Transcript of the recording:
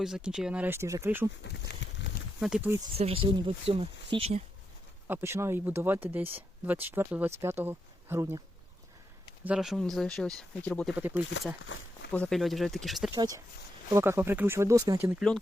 Ось закінчив я нарешті вже кришу на теплиці. Це вже сьогодні 27 січня, а починаю її будувати десь 24-25 грудня. Зараз що мені залишилось, які роботи по теплиці, це позапилювати вже такі, що стирчать, по боках поприкручувати доски, натягнути пленку.